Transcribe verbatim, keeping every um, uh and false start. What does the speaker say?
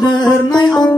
ናይ።